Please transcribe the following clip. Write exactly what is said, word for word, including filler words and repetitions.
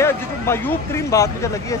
जो मायूब तरीन बात मुझे लगी है।